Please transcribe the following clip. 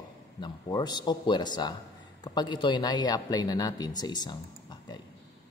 Ng force o puwersa kapag ito ay nai-apply na natin sa isang bagay.